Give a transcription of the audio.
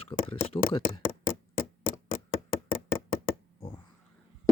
Пристукати. О.